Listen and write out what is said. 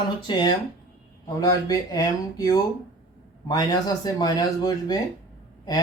হচ্ছে এম, তাহলে আসবে M cube, minus আছে, মাইনাস বসবে।